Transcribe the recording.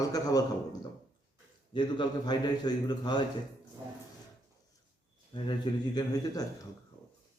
হালকা খাবার খাবো একদম, যেহেতু কালকে ফ্রাইড রাইস ওইগুলো খাওয়া হয়েছে, fried rice chilli chicken হয়েছে, তো আজকে হালকা খাবো।